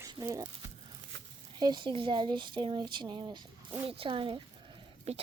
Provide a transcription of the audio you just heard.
Şuraya. Hepsi güzelleştirmek için evet. Bir tane. Bir.